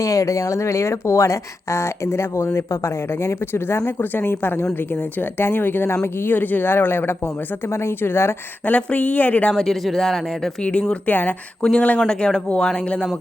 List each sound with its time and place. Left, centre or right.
0.0 s speech: left
3.5 s speech: left
7.7 s a woman's voice: left
8.6 s speech: left
9.5 s speech: centre
10.6 s speech: left
11.1 s speech: left
11.6 s speech: left